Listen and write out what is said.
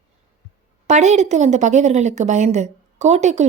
படையெடுத்து வந்த பகைவர்களுக்கு பயந்து கோட்டைக்குள்